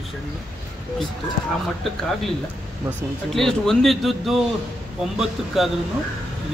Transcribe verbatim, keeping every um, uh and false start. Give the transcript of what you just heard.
ಇತ್ತು, ಆ ಮಟ್ಟಕ್ಕಾಗಲಿಲ್ಲ. ಅಟ್ಲೀಸ್ಟ್ ಒಂದಿದ್ದದ್ದು ಒಂಬತ್ತಕ್ಕಾದ್ರೂ.